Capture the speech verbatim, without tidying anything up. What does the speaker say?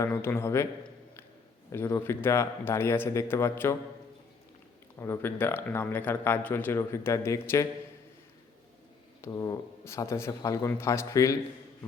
নতুন হবে। এই যে রফিকদা দাঁড়িয়ে আছে দেখতে পাচ্ছ, রফিকদা নাম লেখার কাজ চলছে, রফিকদা দেখছে। তো সাতাশে ফাল্গুন ফার্স্ট ফিল্ড।